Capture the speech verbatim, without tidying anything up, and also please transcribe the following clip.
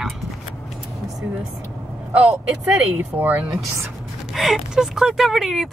Let's see this. Oh, it said eighty-four and it just, just clicked over to eighty-three.